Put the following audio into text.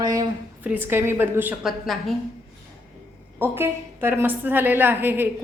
Fridge काही मी बदलू शकत नाही. ओके, तर मस्त झालेलं आहे हे.